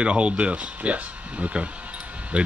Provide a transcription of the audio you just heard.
To hold this? Yes. Okay. They